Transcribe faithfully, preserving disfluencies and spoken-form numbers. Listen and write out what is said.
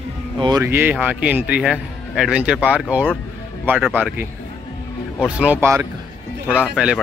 और ये यहाँ की एंट्री है एडवेंचर पार्क और वाटर पार्क की, और स्नो पार्क थोड़ा पहले पड़ता।